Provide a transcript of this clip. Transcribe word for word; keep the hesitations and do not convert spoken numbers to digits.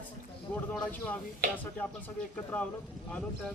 गोडधोडाची व्हावी त्यासाठी आपण सगळे एकत्र आलो आलो त्या.